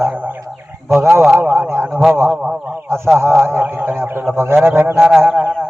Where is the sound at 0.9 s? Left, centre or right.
Centre.